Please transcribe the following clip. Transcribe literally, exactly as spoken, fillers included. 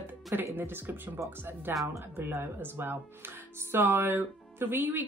Put it in the description box down below as well. So three weeks.